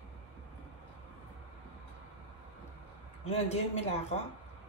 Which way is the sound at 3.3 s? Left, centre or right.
Centre.